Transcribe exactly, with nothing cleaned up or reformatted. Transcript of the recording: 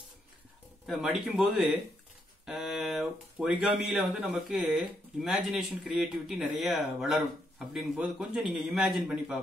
மடிக்கும்போது ஒரிகாமியில வந்து நமக்கு imagination creativity நிறைய வளரும். அப்படின் போது கொஞ்சம் நீங்க இமேஜின் பண்ணி பார்க்கணும்.